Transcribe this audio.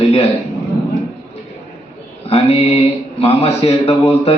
झालेली आहे आणि मामाशी एकदा बोलता.